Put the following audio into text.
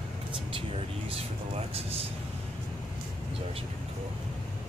Got some TRDs for the Lexus. These are actually pretty cool.